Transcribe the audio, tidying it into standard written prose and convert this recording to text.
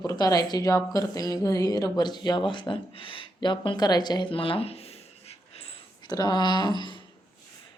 करायचे जॉब करते मी घरी, रबरचे जॉब असतात, जॉब पण करायचे आहेत मला. तर.